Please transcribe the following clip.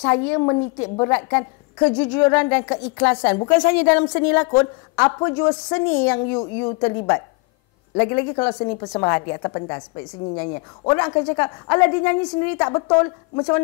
Saya menitik beratkan kejujuran dan keikhlasan. Bukan sahaja dalam seni lakon, apa jua seni yang you terlibat. Lagi-lagi kalau seni persembahan di atas pentas, baik seni nyanyi. Orang akan cakap, "Alah, dia nyanyi sendiri tak betul. Macam mana?"